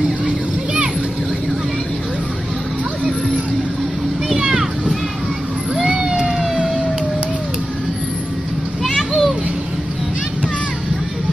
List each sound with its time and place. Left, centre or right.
4.4 s a sound: right
5.9 s cat: right
8.8 s children playing: centre